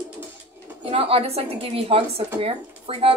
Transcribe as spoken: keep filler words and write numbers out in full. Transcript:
You know, I just like to give you hugs, so come here. Free hug.